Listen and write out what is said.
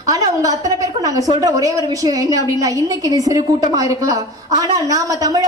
ஆனா உங்க அத்தனை பேருக்கும் நாங்க சொல்ற ஒரே ஒரு விஷயம் என்ன அப்படின்னா, இன்னைக்கு இது சிறு கூட்டமா இருக்கலாம், ஆனா நாம தமிழ.